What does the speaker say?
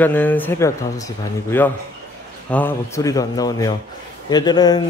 시간은 새벽 5시 반이고요. 아, 목소리도 안 나오네요. 얘들은